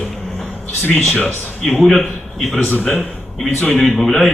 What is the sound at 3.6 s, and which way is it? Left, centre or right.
Speech, left.